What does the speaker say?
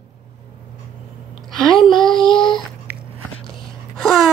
Hi, Maya. Hi.